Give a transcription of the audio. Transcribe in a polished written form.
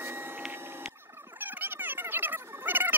(no speech)